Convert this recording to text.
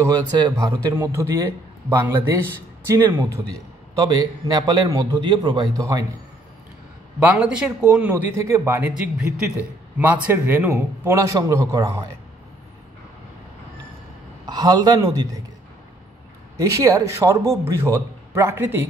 হয়েছে ভারতের মধ্য দিয়ে, বাংলাদেশ, চীনের মধ্য দিয়ে, তবে নেপালের মধ্য দিয়ে প্রবাহিত হয়নি। বাংলাদেশের কোন নদী থেকে বাণিজ্যিক ভিত্তিতে মাছের রেণু পোনা সংগ্রহ করা হয়? হালদা নদী থেকে। এশিয়ার সর্ববৃহৎ প্রাকৃতিক